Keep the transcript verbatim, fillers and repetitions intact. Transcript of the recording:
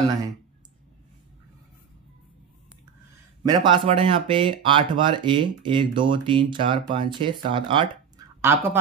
है। मेरा पासवर्ड है यहाँ पे आठ बार ए, एक दो तीन चार पाँच छः सात आठ। आपका।